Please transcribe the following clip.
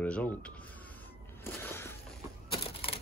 Result.